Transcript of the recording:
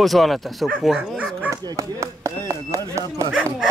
Ô, Jonathan, seu porra. Agora já passou.